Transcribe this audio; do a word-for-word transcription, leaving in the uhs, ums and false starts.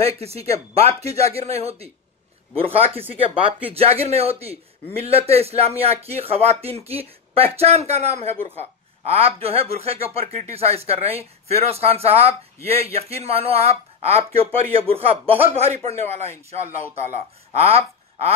है किसी के बाप की जागीर नहीं होती, बुरखा किसी के बाप की जागीर नहीं होती। मिल्लत इस्लामिया की खवातीन की पहचान का नाम है बुरखा। आप जो है बुरखे के ऊपर क्रिटिसाइज कर रहे हैं फिरोज खान साहब, ये यकीन मानो आप, आपके ऊपर ये बुरखा बहुत भारी पड़ने वाला है इंशाअल्लाह ताला। आप।